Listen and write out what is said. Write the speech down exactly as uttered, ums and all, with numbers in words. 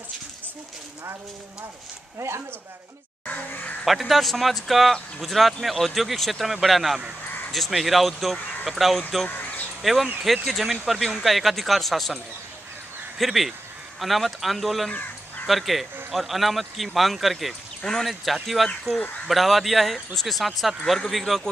पाटीदार समाज का गुजरात में औद्योगिक क्षेत्र में बड़ा नाम है, जिसमें हीरा उद्योग, कपड़ा उद्योग एवं खेत की जमीन पर भी उनका एकाधिकार शासन है। फिर भी अनामत आंदोलन करके और अनामत की मांग करके उन्होंने जातिवाद को बढ़ावा दिया है, उसके साथ साथ वर्ग विग्रह को।